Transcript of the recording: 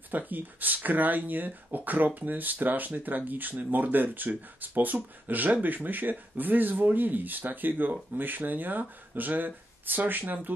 W taki skrajnie okropny, straszny, tragiczny, morderczy sposób, żebyśmy się wyzwolili z takiego myślenia, że coś nam